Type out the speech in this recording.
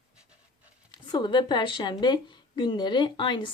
Salı ve Perşembe günleri aynı.